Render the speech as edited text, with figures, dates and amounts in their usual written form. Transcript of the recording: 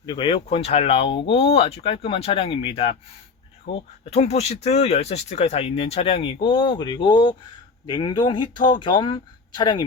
그리고 에어컨 잘 나오고 아주 깔끔한 차량입니다. 그리고 통풍 시트, 열선 시트까지 다 있는 차량이고, 그리고 냉동 히터 겸 차량입니다.